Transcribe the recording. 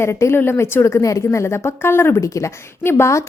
ചിരട്ടയിലും എല്ലാം വെച്ച് കൊടുക്കുന്നതായിരിക്കും നല്ലത്. അപ്പോൾ കളർ പിടിക്കില്ല. ഇനി ബാക്കി